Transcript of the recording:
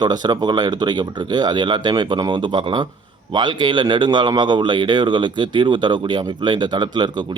சிறப்புகள்லாம் எடுத்துரைக்கப்பட்டிருக்கு. அது எல்லாத்தையுமே இப்போ நம்ம வந்து பார்க்கலாம். வாழ்க்கையில் நெடுங்காலமாக உள்ள இடையூறுகளுக்கு தீர்வு தரக்கூடிய அமைப்பில் இந்த தளத்தில் இருக்கக்கூடிய.